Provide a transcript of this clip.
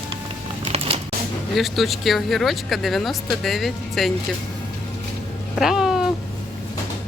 Дві штучки огірочка 99 центів. Ура!